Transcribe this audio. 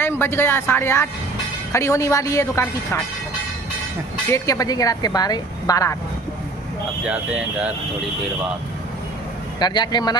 Time बज गया 8:30, खड़ी होने वाली है दुकान की खाट। सेठ के बजेंगे रात के 12 12। अब जाते हैं घर थोड़ी देर बाद। घर जाके मना।